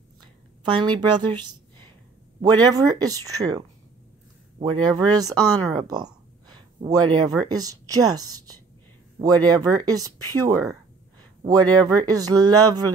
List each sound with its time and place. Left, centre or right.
0.7 s speech: centre
2.4 s speech: centre